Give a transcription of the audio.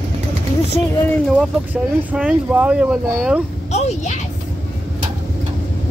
Did you see any Norfolk Southern trains while you were there? Oh, yes.